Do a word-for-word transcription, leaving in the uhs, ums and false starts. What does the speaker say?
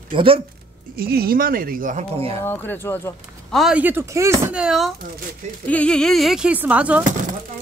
여덟, 이게 이만 원이래, 이거 한 통에. 아, 그래, 좋아, 좋아. 아, 이게 또 케이스네요. 어, 그 케이스. 이게, 이게, 얘, 얘 케이스 맞아?